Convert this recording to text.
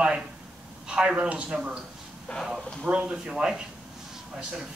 My high Reynolds number world, if you like, my set of